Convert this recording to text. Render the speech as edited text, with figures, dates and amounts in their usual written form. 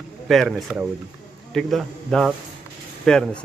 Fairness راولي، ټیک ده؟ دا fairness.